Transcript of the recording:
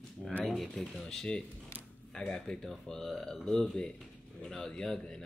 I ain't get picked on shit. I got picked on for a little bit when I was younger, and